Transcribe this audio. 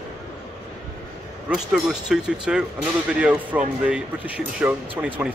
Russ Douglas 222, another video from the British Shooting Show 2023.